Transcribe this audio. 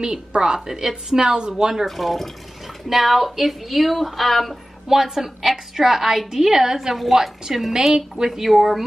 Meat broth. It smells wonderful. Now, if you want some extra ideas of what to make with your